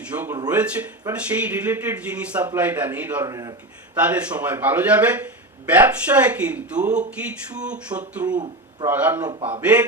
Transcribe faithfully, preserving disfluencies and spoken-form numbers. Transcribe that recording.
যোগ রয়েছে, মানে সেই রিলেটেড জিনিস সাপ্লাই দেন এই ধরনের আর কি, তাদের সময় ভালো যাবে। ব্যবসায় কিন্তু কিছু শত্রু প্রাধান্য পাবে।